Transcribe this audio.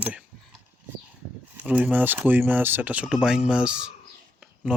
রুই মাছ, কই মাছ, একটা ছোট বাইং মাছ।